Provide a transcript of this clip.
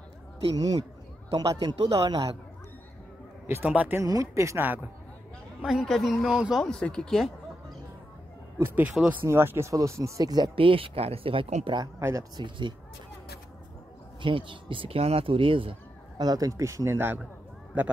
Tem muito. Estão batendo toda hora na água. Eles estão batendo muito peixe na água. Mas não quer vir no meu anzol, não sei o que que é. Os peixes falou assim, eu acho que eles falou assim, se você quiser peixe, cara, você vai comprar. Vai dar pra você ver. Gente, isso aqui é uma natureza. Olha lá o tanto de peixinho dentro d'água. Dá pra